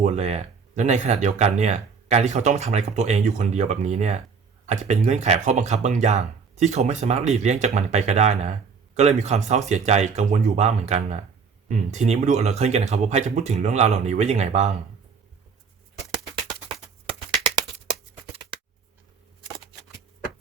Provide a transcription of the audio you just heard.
วลเลยอะแล้วในขณะเดียวกันเนี่ยการที่เขาต้องมาทำอะไรกับตัวเองอยู่คนเดียวแบบนี้เนี่ยอาจจะเป็นเงื่อนไขข้อบังคับบางอย่าง ที่เขาไม่สามารถหลีกเลี่ยงจากมันไปก็ได้นะ ก็เลยมีความเศร้าเสียใจกังวลอยู่บ้างเหมือนกันนะ ทีนี้มาดู Oracle กันนะครับว่าไพ่จะพูดถึงเรื่องราวเหล่านี้ไว้ยังไงบ้าง